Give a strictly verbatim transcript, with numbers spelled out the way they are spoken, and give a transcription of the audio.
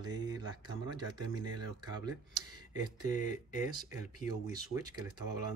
Las cámaras, ya terminé los cables. Este es el P O E switch que le estaba hablando.